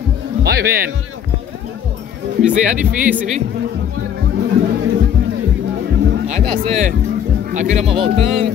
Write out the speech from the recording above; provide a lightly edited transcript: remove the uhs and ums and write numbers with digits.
Vai vendo. Bezerra é difícil, viu? Vai dar certo. A grama voltando.